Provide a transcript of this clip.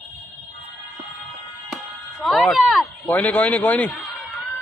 कोई नहीं कोई नहीं कोई नहीं।